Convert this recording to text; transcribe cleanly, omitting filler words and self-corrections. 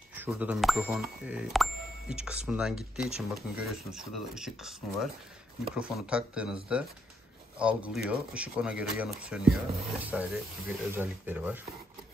Şurada da mikrofon iç kısmından gittiği için bakın görüyorsunuz, şurada da ışık kısmı var. Mikrofonu taktığınızda algılıyor. Işık ona göre yanıp sönüyor vesaire gibi özellikleri var.